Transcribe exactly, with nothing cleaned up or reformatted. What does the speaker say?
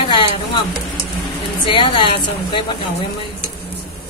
Ra đúng không? Em xé ra xong cái bắt đầu em mới.